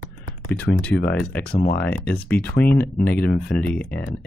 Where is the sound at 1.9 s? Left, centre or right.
Centre.